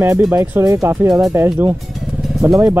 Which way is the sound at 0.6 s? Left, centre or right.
Right.